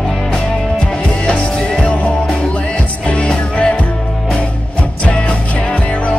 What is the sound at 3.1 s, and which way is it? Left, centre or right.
Music, left.